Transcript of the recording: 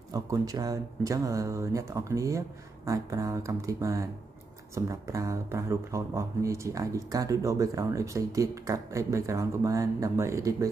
អរគុណច្រើន។អញ្ចឹងអ្នកទាំងអស់គ្នាអាចប្រើកម្មវិធីបានសម្រាប់ប្រើប្រាស់រូបថតរបស់គ្នាជា ID card ឬដូរ background អីផ្សេងទៀតកាត់ background ក៏បានដើម្បី edit។